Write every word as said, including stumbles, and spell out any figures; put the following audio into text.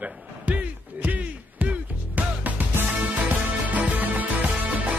Bir, iki, üç, dört.